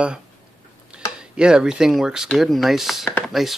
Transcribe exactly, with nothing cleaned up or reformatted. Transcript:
Uh, yeah, everything works good. Nice, nice.